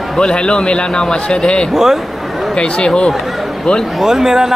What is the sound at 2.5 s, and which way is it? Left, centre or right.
Speech, left.